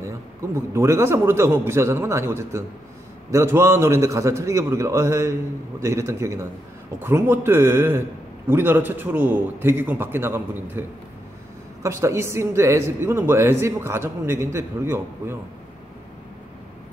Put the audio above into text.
그럼 뭐 노래 가사 모른다고 무시하자는 건 아니고 어쨌든 내가 좋아하는 노래인데 가사를 틀리게 부르길래 어헤이 혼자 이랬던 기억이 나네. 어, 그럼 어때? 우리나라 최초로 대기권 밖에 나간 분인데. 갑시다. It seemed as if, 이거는 뭐 as if 가정법 얘기인데 별게 없고요.